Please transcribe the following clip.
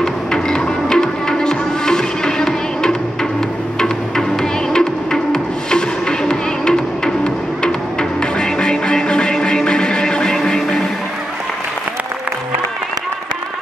(no speech)